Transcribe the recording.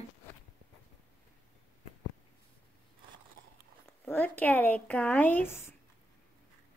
Look at it, guys.